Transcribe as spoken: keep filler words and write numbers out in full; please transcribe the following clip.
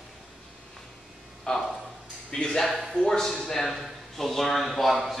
Up. Because that forces them to learn the bottom position.